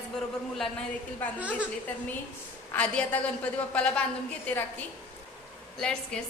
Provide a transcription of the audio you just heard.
त्याचबरोबर मुलांना देखील बांधून घेतली. तर मी आधी आता गणपती बाप्पाला बांधून घेते राखी. Let's get.